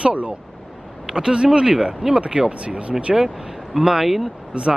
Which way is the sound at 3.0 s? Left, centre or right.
Right.